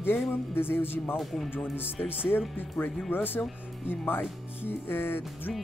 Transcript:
Gaiman, desenhos de Malcolm Jones III, P. Craig Russell e Mike.